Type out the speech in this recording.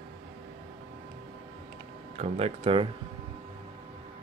connector.